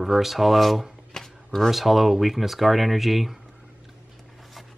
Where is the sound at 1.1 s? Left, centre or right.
Centre.